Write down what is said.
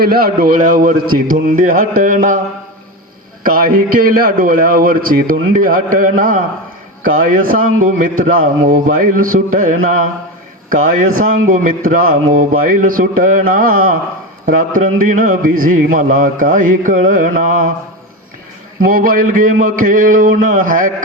केल्या डोळ्यावरची धुंदी हटना, काही केल्या डोळ्यावरची धुंदी हटना. काय सांगू मित्रा मोबाईल सुटना, काय सांगू मित्रा मोबाईल सुटना. रात्रंदिन बिझी मला काही कळना. मोबाईल गेम खेळून हॅक.